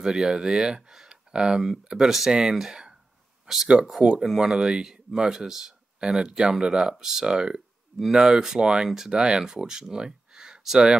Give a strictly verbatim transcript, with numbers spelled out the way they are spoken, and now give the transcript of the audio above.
Video there. Um, a bit of sand got caught in one of the motors and it gummed it up, so no flying today, unfortunately. So.